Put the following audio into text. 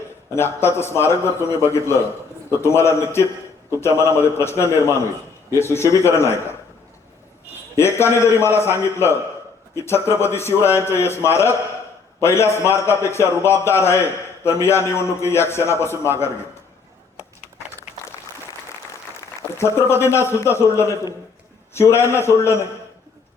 आणि आत्ताचं स्मारक जर तुम्ही बघितलं तर तुम्हाला निश्चित तुमच्या मनामध्ये प्रश्न निर्माण होईल, हे सुशोभीकरण आहे का? एकाने जरी मला सांगितलं की छत्रपती शिवरायांचं हे स्मारक पहिल्या स्मारकापेक्षा रुबाबदार आहे, तर मी या निवडणुकी या क्षणापासून माघार घेतो. छत्रपतींना सुद्धा सोडलं नाही तुम्ही, शिवरायांना सोडलं नाही.